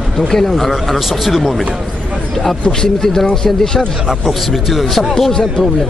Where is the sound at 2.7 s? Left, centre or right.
Centre.